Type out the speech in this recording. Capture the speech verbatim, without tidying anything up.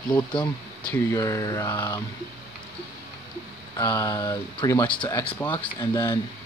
Upload them to your um, uh, pretty much to Xbox, and then.